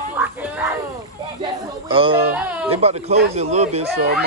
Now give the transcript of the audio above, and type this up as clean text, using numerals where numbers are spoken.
They about to close it a little bit, so I'm